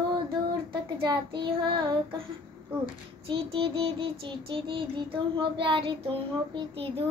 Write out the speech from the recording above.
दूर दूर तक जाती हो कहाँ तू? चीटी दीदी, चीटी दीदी, तुम हो प्यारी, तुम हो प्रीति। दूर।